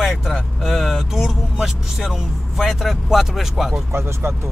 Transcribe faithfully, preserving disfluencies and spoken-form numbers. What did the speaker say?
Vectra uh, Turbo, mas por ser um Vectra quatro por quatro. quatro por quatro.